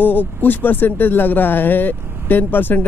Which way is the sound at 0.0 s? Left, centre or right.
Left.